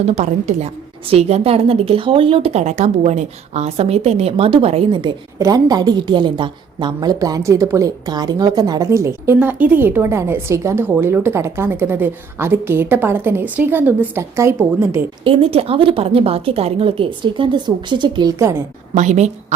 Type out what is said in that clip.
ഒന്നും പറഞ്ഞിട്ടില്ല. ശ്രീകാന്ത് ആണെന്നുണ്ടെങ്കിൽ ഹാളിലോട്ട് കടക്കാൻ പോവാണ്. ആ സമയത്ത് തന്നെ മധു പറയുന്നുണ്ട്, രണ്ടടി കിട്ടിയാൽ എന്താ, നമ്മൾ പ്ലാൻ ചെയ്ത പോലെ കാര്യങ്ങളൊക്കെ നടന്നില്ലേ എന്നാ. ഇത് കേട്ടുകൊണ്ടാണ് ശ്രീകാന്ത് ഹാളിലോട്ട് കടക്കാൻ നിൽക്കുന്നത്. അത് കേട്ട പാടെ തന്നെ ശ്രീകാന്ത് ഒന്ന് സ്റ്റക്കായി പോകുന്നുണ്ട്. എന്നിട്ട് അവർ പറഞ്ഞ ബാക്കി കാര്യങ്ങളൊക്കെ ശ്രീകാന്ത് സൂക്ഷിച്ച് കേൾക്കാണ്. മഹിമേ,